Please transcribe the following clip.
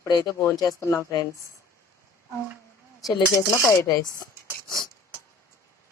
ఇప్పుడైతే భోంచేస్తున్నాం ఫ్రెండ్స్. చెల్లి చేసిన ఫ్రైడ్ రైస్.